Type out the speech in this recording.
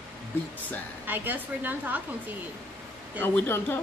Beachside. I guess we're done talking to you. Are we done talking?